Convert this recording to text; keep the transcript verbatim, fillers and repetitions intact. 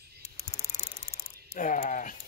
Ah.